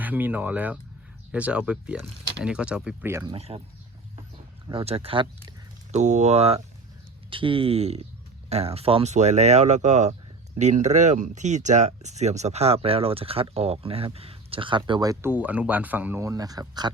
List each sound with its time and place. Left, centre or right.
0.0 s speech: centre
3.3 s speech: right
4.7 s speech: centre